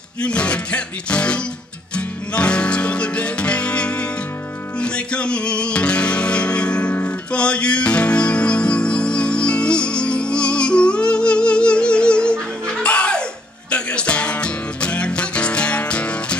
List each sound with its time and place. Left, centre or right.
0.2 s music: centre